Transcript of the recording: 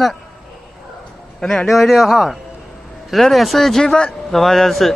有没有？616号，16点47分，怎么就是？